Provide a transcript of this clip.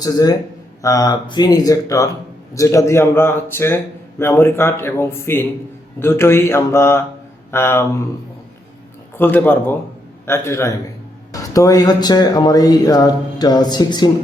হচ্ছে যে pin ejector, যেটা দিয়ে আমরা হচ্ছে মেমোরি কার্ড এবং পিন দুটোই আমরা খুলতে পারবো এক টাইমে। তো এই হচ্ছে আমার এই 6 in